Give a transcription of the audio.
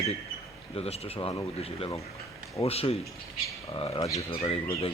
যথেষ্ট সহানুভূতিশীল এবং অবশ্যই রাজ্য সরকার এগুলো দেখবে।